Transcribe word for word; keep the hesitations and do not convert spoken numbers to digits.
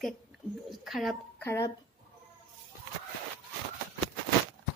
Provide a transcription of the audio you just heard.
खराब खराब।